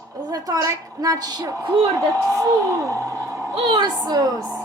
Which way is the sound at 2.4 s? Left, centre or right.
Right.